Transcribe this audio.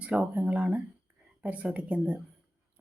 ശ്ലോകങ്ങളാണ് പരിശോധിക്കുന്നത്.